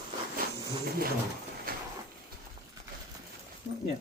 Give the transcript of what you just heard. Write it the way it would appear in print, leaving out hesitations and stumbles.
No nie.